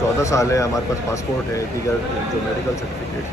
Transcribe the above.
14 साल है, हमारे पास पासपोर्ट है, दीगर जो मेडिकल सर्टिफिकेट।